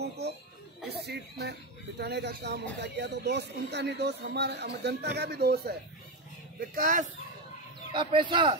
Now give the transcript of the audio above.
को इस सीट में बिठाने का काम उनका किया। तो दोष उनका नहीं, दोष हमारा, हम जनता का भी दोष है। विकास का पैसा।